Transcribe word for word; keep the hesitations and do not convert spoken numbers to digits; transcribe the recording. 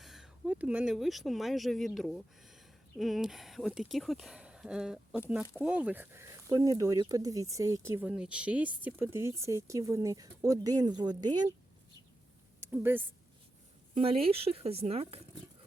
От у мене вийшло майже відро. От таких от е, однакових помідорів. Подивіться, які вони чисті, подивіться, які вони один в один, без малейших ознак.